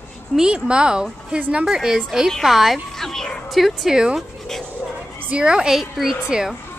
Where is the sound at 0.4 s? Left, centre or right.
Centre.